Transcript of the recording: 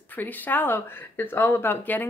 Pretty shallow. It's all about getting